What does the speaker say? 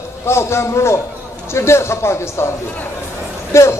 تاسو ته وایم وروڼو چې ډېر ښه پاکستان دی، ډېر.